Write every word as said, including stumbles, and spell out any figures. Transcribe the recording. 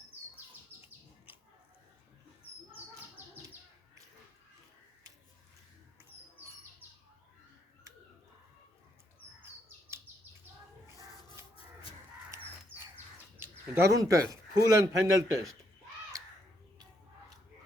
দারুণ taste, full and final taste.